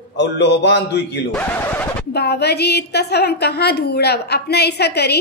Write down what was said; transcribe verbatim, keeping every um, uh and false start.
और लोहबान दो किलो। बाबा जी इतना सब हम कहाँ ढूंढब, अपना ऐसा करी।